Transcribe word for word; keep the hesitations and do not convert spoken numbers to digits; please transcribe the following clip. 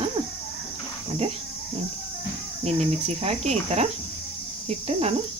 ಅದೇ ನಿನ್ನೆ ಮಿಕ್ಸಿಗೆ ಹಾಕಿ ಈ ಥರ ಹಿಟ್ಟು ನಾನು.